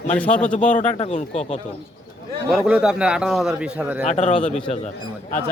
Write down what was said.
মানে সর্বোচ্চ বড় টাকা কত? বড়গুলো তো আপনার 18,000 20,000। 18,000 20,000। আচ্ছা।